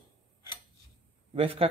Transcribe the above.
Vai ficar